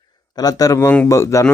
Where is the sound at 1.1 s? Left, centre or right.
Left.